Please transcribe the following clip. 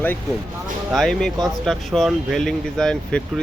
আলাইকুম। Daimi construction building design factory.